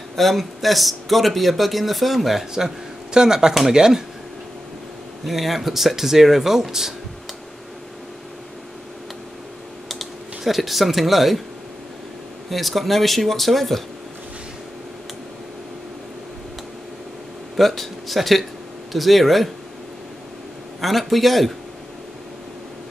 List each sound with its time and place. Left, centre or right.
0.1 s speech: centre
2.5 s speech: centre
5.2 s speech: centre
9.8 s speech: centre
12.4 s speech: centre
17.6 s speech: centre
20.8 s speech: centre